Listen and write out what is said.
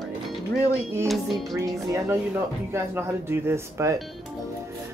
Really easy breezy. I know you guys know how to do this, but